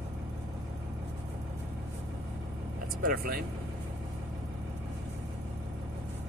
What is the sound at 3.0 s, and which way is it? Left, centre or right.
Speech, right.